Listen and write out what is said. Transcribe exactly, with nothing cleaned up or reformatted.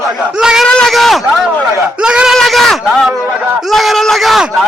লাগা রে লাগা, লাগা রে লাগা, লাগা রে লাগা।